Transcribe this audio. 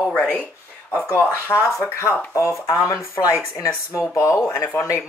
Already, I've got half a cup of almond flakes in a small bowl, and if I need